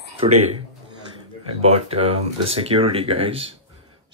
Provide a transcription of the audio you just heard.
Today, I bought the security guys.